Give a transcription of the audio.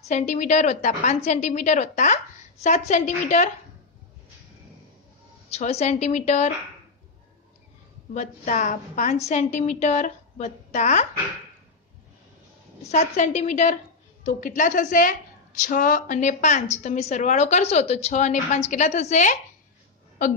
Centimetre વત્તા 5 centimetre વત્તા 7 centimetre. 6 centimetre વત્તા 5 સેન્ટીમીટર વત્તા 7 સેન્ટીમીટર. તો કેટલા થશે? 6 અને 5. તમે સરવાળો કરશો તો 6 અને 5 કેટલા થશે?